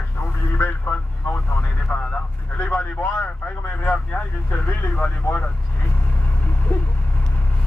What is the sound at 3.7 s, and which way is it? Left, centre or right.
Vehicle, left.